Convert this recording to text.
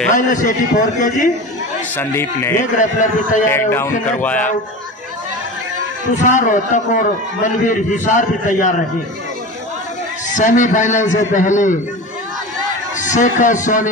-84 kg। Sandeep ने take down करवाया। तुषार रोहतक और मनवीर हिसार भी तैयार रहे। सेमीफाइनल से पहले शेखर सोनी।